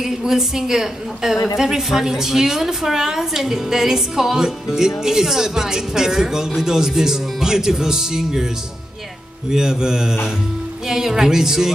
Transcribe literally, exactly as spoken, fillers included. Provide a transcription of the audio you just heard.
Will sing a, a very funny tune for us, and that is called It, it's a bit difficult with those these beautiful singers. Yeah. We have uh, Yeah, you're right. Great singers.